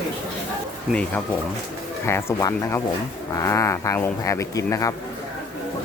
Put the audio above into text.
นี่ครับผมแพสุวรรณนะครับผมทางลงแพไปกินนะครับ